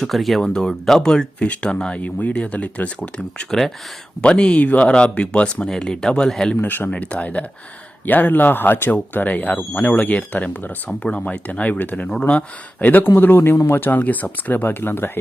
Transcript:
ವೀಕ್ಷಕರಿಗೆ ಒಂದು double twist ಅನ್ನ ಈ ವಿಡಿಯೋದಲ್ಲಿ ತಿಳಿಸಿಕೊಡ್ತೀನಿ ವೀಕ್ಷಕರೇ. ಬನ್ನಿ, ಈ ವಾರ ಬಿಗ್ ಬಾಸ್ ಮನೆಯಲ್ಲಿ ಡಬಲ್ ಎಲಿಮಿನೇಷನ್ ನಡೀತಾ ಇದೆ. ಯಾರೆಲ್ಲ ಆಚೆ ಹೋಗ್ತಾರೆ, ಯಾರು ಮನೆ ಒಳಗೆ ಇರ್ತಾರೆ ಎಂಬುದರ ಸಂಪೂರ್ಣ ಮಾಹಿತಿಯನ್ನು ಈ ವಿಡಿಯೋದಲ್ಲಿ ನೋಡೋಣ. ಇದಕ್ಕೂ ಮೊದಲು ನೀವು ನಮ್ಮ ಚಾನಲ್ಗೆ ಸಬ್ಸ್ಕ್ರೈಬ್ ಆಗಿಲ್ಲ ಅಂದ್ರೆ